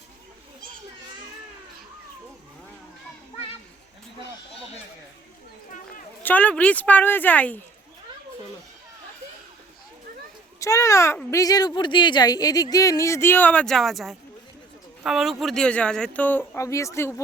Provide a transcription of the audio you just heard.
চলো ব্রিজ পার হয়ে যাই। চলো না ব্রিজের উপর দিয়ে যাই, এদিক দিয়ে নিচ দিয়েও আবার যাওয়া যায়, আবার উপর দিয়েও যাওয়া যায়। তো অবভিয়াসলি উপর।